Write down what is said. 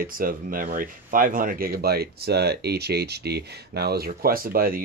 Of memory, 500 gigabytes HHD. Now, it was requested by the